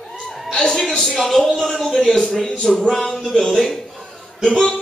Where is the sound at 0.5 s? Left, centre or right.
Centre.